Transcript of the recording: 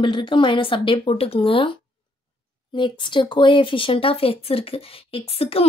இருக்குது, மைனஸ் அப்படியே போட்டுக்குங்க. Next coefficient of X இருக்குது. எக்ஸுக்கு.